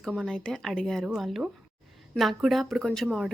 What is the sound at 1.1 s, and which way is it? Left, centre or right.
Speech, centre.